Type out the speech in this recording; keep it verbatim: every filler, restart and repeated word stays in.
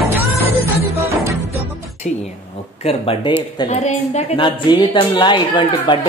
ఛీ, ఒక్కరు బర్త్డే చెప్తాను నా జీవితంలో ఇటువంటి బర్త్డే.